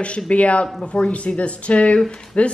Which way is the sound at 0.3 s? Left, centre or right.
Left.